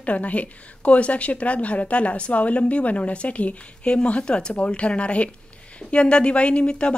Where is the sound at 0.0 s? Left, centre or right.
Left.